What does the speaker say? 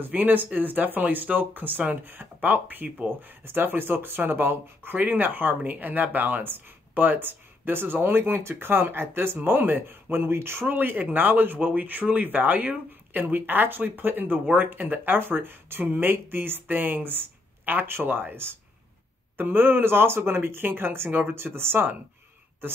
Venus is definitely still concerned about people. It's definitely still concerned about creating that harmony and that balance. But this is only going to come at this moment when we truly acknowledge what we truly value and we actually put in the work and the effort to make these things actualize. The moon is also going to be quincunxing over to the sun. The